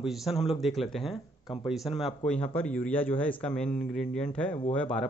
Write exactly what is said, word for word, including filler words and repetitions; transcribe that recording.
Composition हम लोग देख लेते हैं। कंपोजिशन में आपको यहाँ पर यूरिया जो है इसका मेन इंग्रेडिएंट है वो है बारह।